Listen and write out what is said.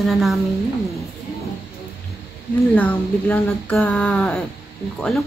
Na namin yun eh. Yun lang, biglang hindi ko alam.